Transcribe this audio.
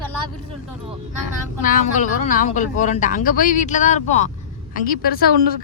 எல்லா வீட்லையும் சொல்லிட்டு வருவோம். நாங்கள் நாமக்கல் போகிறோம், நாமக்கல் போகிறோன்ட்டு. அங்கே போய் வீட்டில் தான் இருப்போம். அங்கேயும் பெருசாக ஒன்றும்.